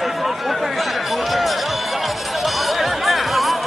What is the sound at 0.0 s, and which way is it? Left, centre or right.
Chatter, centre.